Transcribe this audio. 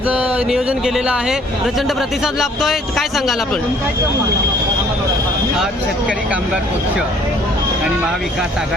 नियोजन केलेलं आहे. प्रचंड प्रतिसाद लाभतोय, काय सांगाल आपण? आज शेतकरी कामगार पक्ष आणि महाविकास आघाडी.